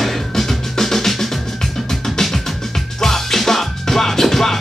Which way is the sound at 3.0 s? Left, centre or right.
Centre.